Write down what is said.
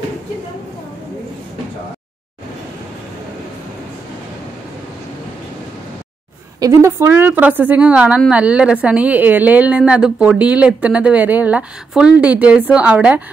ഇതിന്റെ full processing കാണാൻ നല്ല രസമാണ്. ഈ ഇലയിൽ നിന്ന് അത് പൊടിയിൽ എത്തുന്നത് വരെയുള്ള ഫുൾ ഡീറ്റെയിൽസും അവിടെ.